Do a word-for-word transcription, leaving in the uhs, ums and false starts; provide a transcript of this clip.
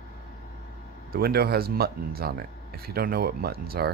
The window has muttons on it. If you don't know what muttons are,